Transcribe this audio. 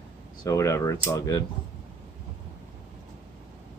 So whatever, it's all good.